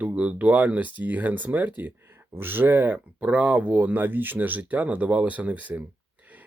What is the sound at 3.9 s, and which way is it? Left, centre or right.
Speech, right.